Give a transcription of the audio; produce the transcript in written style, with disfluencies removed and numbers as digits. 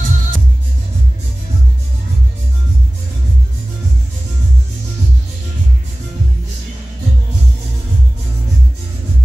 (no speech)